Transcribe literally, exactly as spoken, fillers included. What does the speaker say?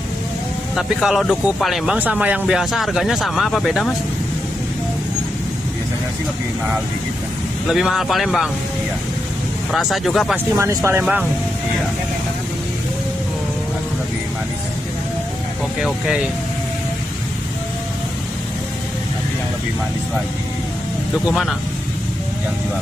Tapi kalau duku Palembang sama yang biasa harganya sama apa beda, Mas? Biasanya sih lebih mahal dikit kan. Lebih mahal Palembang? Iya. Rasa juga pasti manis Palembang? Iya. Pasti lebih manis. Oke, oke. Tapi yang lebih manis lagi. Duku mana? Yang jual.